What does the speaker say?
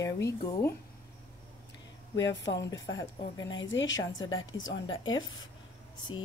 There we go. We have found the file organization. So that is under F, C.